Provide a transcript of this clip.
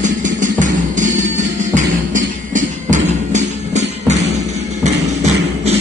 (no speech)